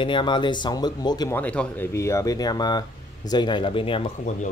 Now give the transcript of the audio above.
Bên em lên sóng mỗi cái món này thôi, bởi vì bên em dây này là bên em không còn nhiều.